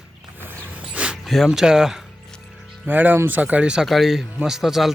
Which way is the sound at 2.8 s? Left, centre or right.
Right.